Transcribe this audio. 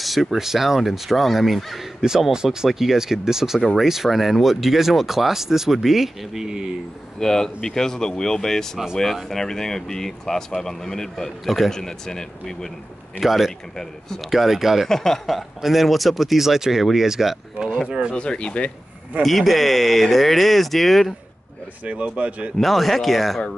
Super sound and strong. I mean, this almost looks like you guys could, this looks like a race front end. What do you guys know what class this would be? It'd be because of the wheelbase and the width and everything, it'd be class 5 unlimited, but the engine that's in it, we wouldn't be competitive. So. Got it, got it. And then what's up with these lights right here? What do you guys got? Well, those are eBay. eBay, there it is, dude. Gotta stay low budget. No, heck yeah.